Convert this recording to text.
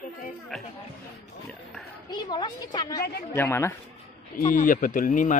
Ya. Yang mana? Iya betul, ini.